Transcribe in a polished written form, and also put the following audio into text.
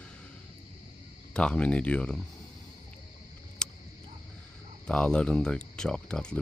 Tahmin ediyorum. Dağlarında çok tatlı.